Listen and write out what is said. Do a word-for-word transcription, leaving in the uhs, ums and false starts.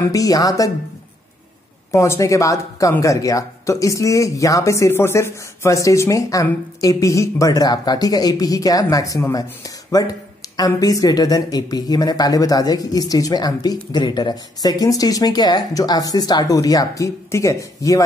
MP यहां तक पहुंचने के बाद कम कर गया, तो इसलिए यहां पे सिर्फ और सिर्फ फर्स्ट स्टेज में M A P ही बढ़ रहा है आपका, ठीक है। एपी ही क्या है, मैक्सिमम है, but M P is greater than A P, ये मैंने पहले बता दिया कि इस स्टेज में एमपी ग्रेटर है। सेकंड स्टेज में क्या है, जो एफ से स्टार्ट हो रही है आपकी, ठीक है, ये।